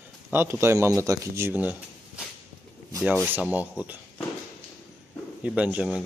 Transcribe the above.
A tutaj mamy taki dziwny biały samochód i będziemy